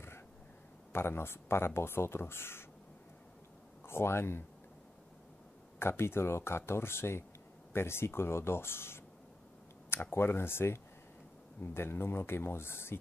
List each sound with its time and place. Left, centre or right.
0.9 s speech: left
3.8 s speech: left
5.8 s speech: left
10.1 s speech: left